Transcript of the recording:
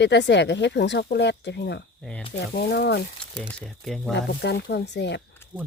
เป็นตาแสบกับเฮ็ดผึ่งช็อกโกแลตจ้ะพี่น้อง แม่น แสบแน่นอน แกงแสบแกงหวาน รับประกันความแสบ